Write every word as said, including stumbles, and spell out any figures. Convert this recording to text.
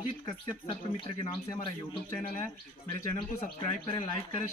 अजीत कश्यप सर्प मित्र के नाम से हमारा यूट्यूब चैनल है। मेरे चैनल को सब्सक्राइब करें, लाइक करें।